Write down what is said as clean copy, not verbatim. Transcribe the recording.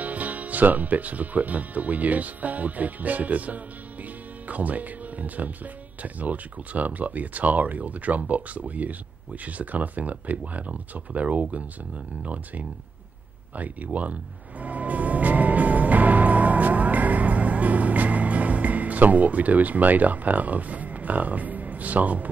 Certain bits of equipment that we use would be considered comic in terms of technological terms, like the Atari or the drum box that we use, which is the kind of thing that people had on the top of their organs in 1981. Some of what we do is made up out of samples.